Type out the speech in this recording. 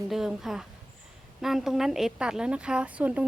เดิมค่ะ นั่นตรงนั้นเอตัดแล้วนะคะ ส่วนตรง